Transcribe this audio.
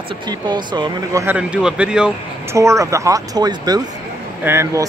Lots of people, so I'm going to go ahead and do a video tour of the Hot Toys booth, and we'll